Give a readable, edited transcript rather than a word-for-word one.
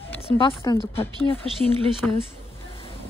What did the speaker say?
Zum Basteln so Papier, verschiedentliches.